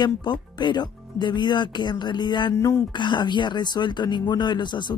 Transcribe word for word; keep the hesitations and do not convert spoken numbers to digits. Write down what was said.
Tiempo, pero debido a que en realidad nunca había resuelto ninguno de los asuntos.